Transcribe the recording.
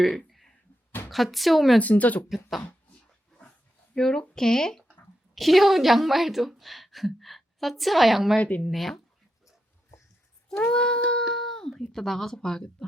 같이 오면 진짜 좋겠다. 요렇게 귀여운 양말도, 사츠마 양말도 있네요. 우와, 이따 나가서 봐야겠다.